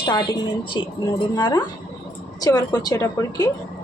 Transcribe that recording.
Starting నుంచి 3.5, చివరికి వచ్చేటప్పటికి.